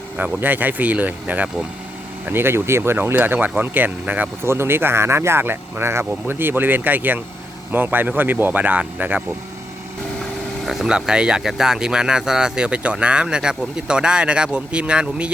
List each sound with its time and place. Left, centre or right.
0.2 s speech: right
4.4 s speech: right
10.6 s speech: centre